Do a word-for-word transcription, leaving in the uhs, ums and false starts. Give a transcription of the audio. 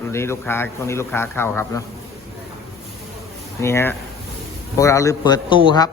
นี้ลูกค้าช่วงนี้ลูกค้าเข้าครับเนาะ นี่ฮะ พวกเราลืมเปิดตู้ครับ